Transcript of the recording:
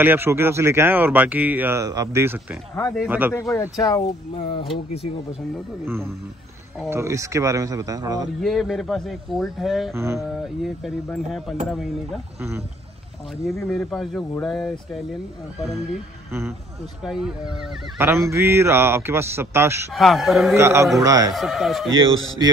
खाली आप शो के हिसाब से लेके आए और बाकी आप दे सकते हैं। हाँ दे सकते हैं, कोई अच्छा हो किसी को पसंद हो तो देते हैं। तो इसके बारे में से बताएं थोड़ा। और ये मेरे पास एक कोल्ट है, ये करीबन है 15 महीने का। और ये भी मेरे पास जो घोड़ा है स्टैलियन परमवीर, उसका ही परमवीर आपके पास सप्ताश। हाँ, परमवीर का घोड़ा है सप्ताश ये।